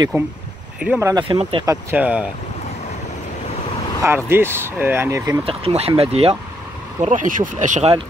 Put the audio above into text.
عليكم. اليوم رانا في منطقة أرديس، يعني في منطقة المحمدية، ونروح نشوف الأشغال.